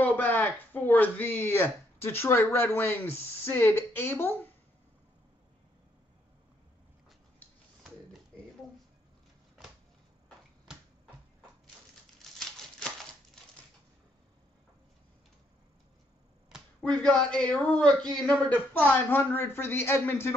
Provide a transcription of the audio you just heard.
Throwback for the Detroit Red Wings, Sid Abel. Sid Abel. We've got a rookie number to 500 for the Edmonton